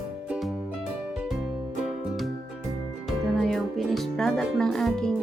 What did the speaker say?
Ito na yung finished product ng aking